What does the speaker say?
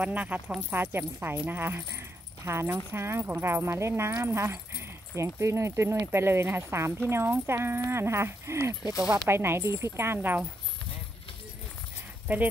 นะคะท้องฟ้าแจ่มใสนะคะ พาน้องช้างของเรามาเล่นน้ำนะคะเสียงตุ้ยนุยตุ้ยนุยไปเลยนะคะสามพี่น้องจ้านะคะเพชรบอกว่าไปไหนดีพี่ก้านเรา ไปเล่น